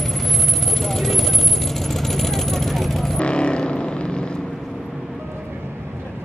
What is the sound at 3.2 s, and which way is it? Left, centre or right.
Vehicle, left.